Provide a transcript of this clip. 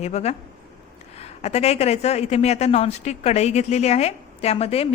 हे बघा, आता काय करायचं, इथे मी आता नॉनस्टिक कढई घेतलेली आहे, त्यामध्ये.